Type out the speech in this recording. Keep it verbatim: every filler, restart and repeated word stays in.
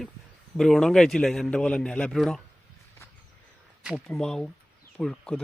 Bruno കഴിച്ചില്ല, എന്റെ പോലെ തന്നെ അല്ലേ ബ്രൂണോ? ഉപ്പുമാവും പുഴുക്കു.